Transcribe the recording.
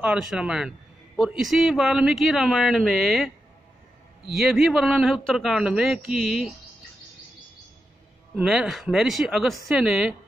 आर्ष रामायण। और इसी वाल्मीकि रामायण में ये भी वर्णन है उत्तरकांड में कि महर्षि अगस्त्य ने